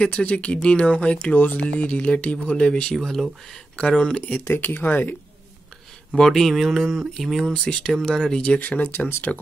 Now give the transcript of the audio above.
ক্ষেত্রে যে কিডনি নেওয়া হয় ক্লোজলি রিলেটিভ হলে বেশি ভালো, কারণ এতে কি হয়, body immune system দ্বারা রিজেকশনের চান্সটা।